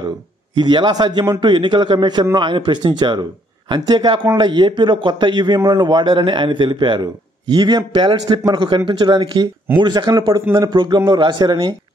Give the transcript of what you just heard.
ఇది ఎలా సాధ్యమంటూ ఎన్నికల కమిషన్ను ఆయన ప్రశ్నించారు. అంతేకాకుండా ఏపీలో కొత్త ఈవీఎంలను వాడారని ఆయన తెలిపారు. EVM ballot slip మనకు కనిపించడానికి 3 సెకండ్లు పడుతుందని ప్రోగ్రాంలో రాశారని,